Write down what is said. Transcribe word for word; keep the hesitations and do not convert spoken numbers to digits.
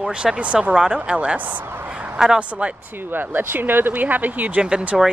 Chevy Silverado L S. I'd also like to uh, let you know that we have a huge inventory.